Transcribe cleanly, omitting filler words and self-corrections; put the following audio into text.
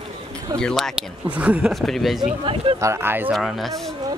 You're lacking. It's pretty busy. A lot of eyes are on us.